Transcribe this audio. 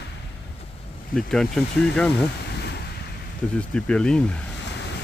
Liegt ganz schön zügig an, he? Das ist die Berlin.